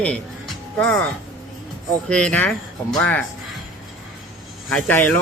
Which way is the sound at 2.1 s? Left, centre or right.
Centre.